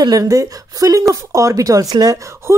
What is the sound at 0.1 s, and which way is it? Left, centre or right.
A woman's voice, right.